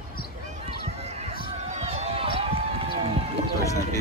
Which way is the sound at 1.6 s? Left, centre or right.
Right.